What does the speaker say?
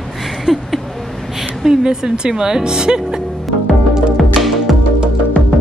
We miss him too much.